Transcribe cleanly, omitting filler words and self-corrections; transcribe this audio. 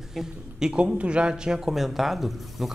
E como tu já tinha comentado no